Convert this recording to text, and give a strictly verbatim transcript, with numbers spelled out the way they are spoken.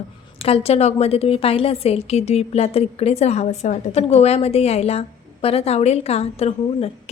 कालच्या व्लॉगमध्ये तुम्ही पाहिलं असेल की द्वीपला तर इकडेच राहावंसं वाटतं, पण गोव्यामध्ये यायला परत आवडेल का? तर हो, नक्की.